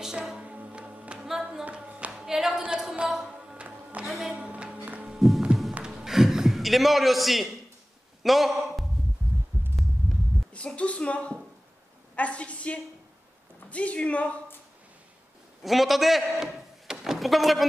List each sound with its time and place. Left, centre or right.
0.0 s music: centre
1.2 s a sound: centre
1.6 s clapping: right
2.1 s clapping: centre
2.6 s a sound: centre
4.0 s music: centre
4.4 s music: centre
5.5 s heart sounds: centre
5.9 s a sound: centre
8.2 s a man's voice: centre
10.8 s a woman's voice: centre
15.6 s a man's voice: centre